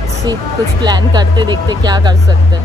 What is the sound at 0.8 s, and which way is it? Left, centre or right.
Speech, centre.